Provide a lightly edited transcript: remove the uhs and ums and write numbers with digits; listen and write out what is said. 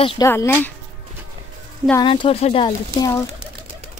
डालना है दाना, थोड़ा सा डाल देते हैं और।